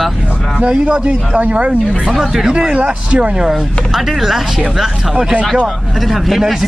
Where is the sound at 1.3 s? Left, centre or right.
Right.